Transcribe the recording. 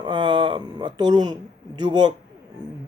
তরুণ যুবক।